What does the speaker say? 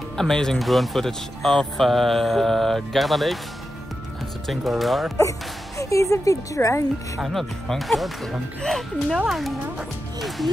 Amazing drone footage of Garda Lake. I have to think where we are. He's a bit drunk. I'm not drunk, you're drunk. No, I'm not.